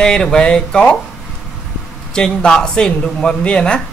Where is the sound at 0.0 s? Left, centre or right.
Centre.